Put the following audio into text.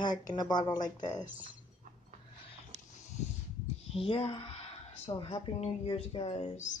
Heck in a bottle like this. Yeah, so happy New Year's, guys.